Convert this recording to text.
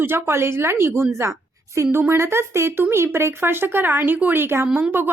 तुझ्या कॉलेजला निघून जा. सिंधू म्हणत असते, तुम्ही ब्रेकफास्ट करा आणि गोळी घ्या, मग बघू.